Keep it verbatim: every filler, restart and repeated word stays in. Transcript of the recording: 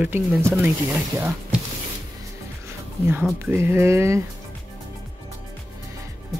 Rating mention नहीं किया है क्या? यहाँ पे है।